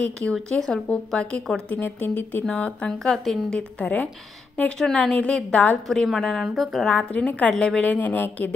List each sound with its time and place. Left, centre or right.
0.0 s speech: centre
6.0 s a woman's voice: centre
7.0 s speech: centre